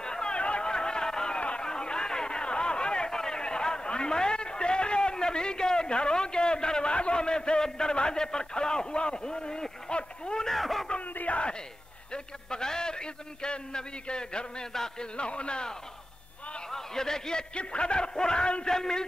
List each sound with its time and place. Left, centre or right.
0.0 s a sound: centre
10.5 s speech: centre
11.1 s speech: left
12.1 s a man's voice: centre
15.1 s a man's voice: left
16.7 s a man's voice: centre